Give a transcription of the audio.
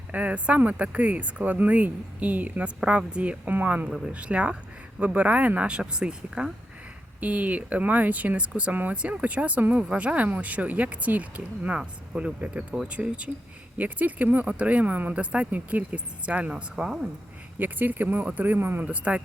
Саме такий складний і насправді оманливий шлях вибирає наша психіка. І маючи низьку самооцінку, часом ми вважаємо, що як тільки нас полюблять оточуючі, як тільки ми отримаємо достатню кількість соціального схвалення, як тільки ми отримаємо достатню